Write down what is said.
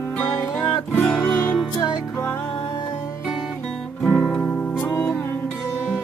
ไม่อาจฝืนใจใคร ทุ่มเท